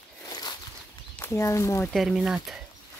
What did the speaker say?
El m-a terminat.